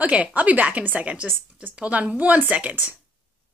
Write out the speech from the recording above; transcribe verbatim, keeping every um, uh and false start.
Okay, I'll be back in a second. Just, just hold on one second.